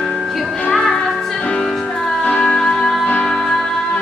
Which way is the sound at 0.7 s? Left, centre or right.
Centre.